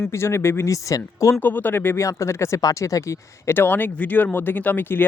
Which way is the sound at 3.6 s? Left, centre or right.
Left.